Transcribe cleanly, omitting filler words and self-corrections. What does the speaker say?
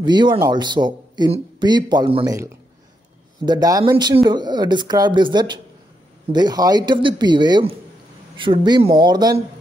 V1 also in P pulmonale. The dimension described is that the height of the P wave should be more than